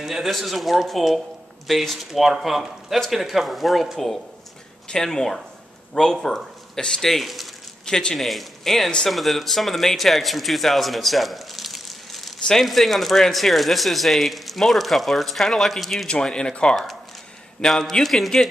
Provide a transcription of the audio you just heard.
And this is a Whirlpool-based water pump. That's going to cover Whirlpool, Kenmore, Roper, Estate, KitchenAid, and some of the Maytags from 2007. Same thing on the brands here. This is a motor coupler. It's kind of like a U-joint in a car. Now you can get